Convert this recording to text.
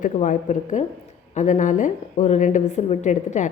வாய்ப்பு இருக்குது. அதனால் ஒரு 2 விசில் விட்டு எடுத்துகிட்டு ஆட்.